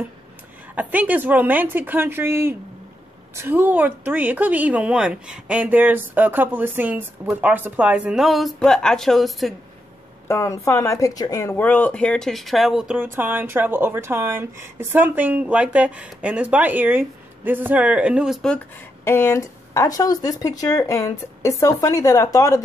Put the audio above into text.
I think it's Romantic Country 2 or 3. It could be even 1. And there's a couple of scenes with art supplies in those, but I chose to find my picture in World Heritage Travel Through Time, Travel Over Time. It's something like that. And it's by Erie. This is her newest book. And I chose this picture, and it's so funny that I thought of